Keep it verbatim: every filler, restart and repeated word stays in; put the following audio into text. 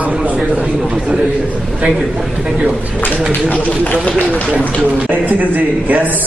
Thank you. Thank you. থেকে যে gas.